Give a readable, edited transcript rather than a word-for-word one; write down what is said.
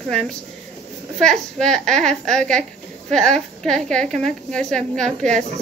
First, I have a.